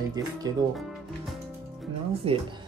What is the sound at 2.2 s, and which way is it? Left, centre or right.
Speech, centre.